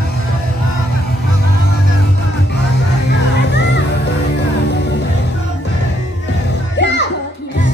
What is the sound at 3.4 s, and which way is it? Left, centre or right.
Music, left.